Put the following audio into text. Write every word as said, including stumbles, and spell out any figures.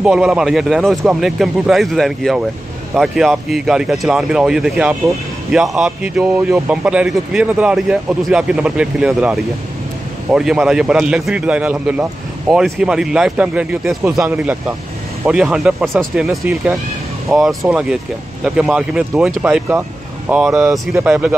Ball वाला हमारा ये डिज़ाइन है और इसको हमने कंप्यूटराइज डिज़ाइन किया हुआ है ताकि आपकी गाड़ी का चलान भी ना हो। ये देखिए आपको, या आपकी जो जो बम्पर लाइट तो क्लियर नज़र आ रही है और दूसरी आपकी number plate clear नज़र आ रही है। और ये हमारा ये बड़ा लग्जरी डिज़ाइन है अल्हम्दुलिल्लाह। और इसकी हमारी life time guarantee होती है, इसको जंग नहीं लगता। और ये hundred percent stainless steel का है और सोलह गेज का है, जबकि मार्केट में दो इंच पाइप का और सीधे पाइप लगा।